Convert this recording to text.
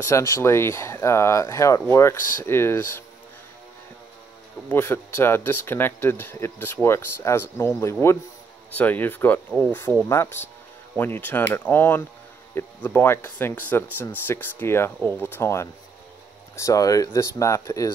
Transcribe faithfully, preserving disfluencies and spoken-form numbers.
Essentially, uh, how it works is, with it uh, disconnected, it just works as it normally would. So you've got all four maps. When you turn it on, it, the bike thinks that it's in sixth gear all the time. So this map is